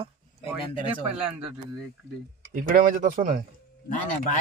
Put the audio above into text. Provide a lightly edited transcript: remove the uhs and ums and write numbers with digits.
पहिल्यांदा. पहिल्यांदा इकडे. इकडे म्हणजे तसं नाही. नाही नाही.